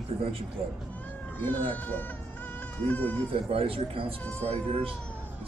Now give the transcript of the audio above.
Prevention Club, the Interact Club, Greenville Youth Advisory Council for 5 years, and